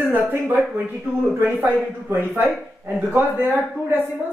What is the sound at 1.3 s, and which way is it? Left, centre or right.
A man's voice, right.